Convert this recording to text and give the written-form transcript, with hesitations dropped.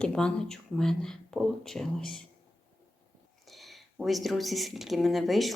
Баночок в мене вийшло. Ось, друзі, скільки в мене вийшло.